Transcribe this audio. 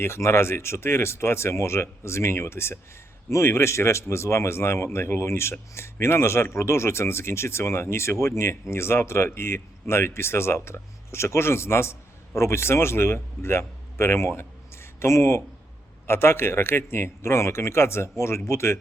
Їх наразі чотири, ситуація може змінюватися. Ну і врешті-решт ми з вами знаємо найголовніше. Війна, на жаль, продовжується, не закінчиться вона ні сьогодні, ні завтра і навіть післязавтра. Хоча кожен з нас робить все можливе для перемоги. Тому атаки ракетні дронами камікадзе можуть бути.